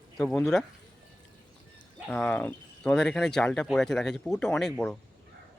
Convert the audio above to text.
তো বন্ধুরা, তোমাদের এখানে জালটা পড়ে আছে দেখা যাচ্ছে, পুকুরটা অনেক বড়।